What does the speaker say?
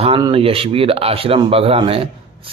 यशवीर आश्रम बघरा में।